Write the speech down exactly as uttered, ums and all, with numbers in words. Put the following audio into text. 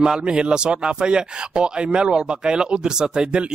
Maalmihii lasoo dhaafay oo ay meel walba qaylo u dirsatay dal.